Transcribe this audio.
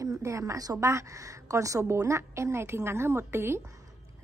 Đây là mã số 3. Còn số 4 ạ, em này thì ngắn hơn một tí.